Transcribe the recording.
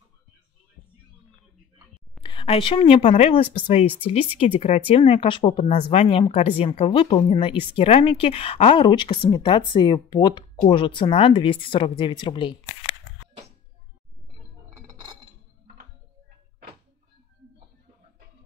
А еще мне понравилось по своей стилистике декоративное кашпо под названием «Корзинка». Выполнено из керамики, а ручка с имитацией под кожу. Цена 249 рублей.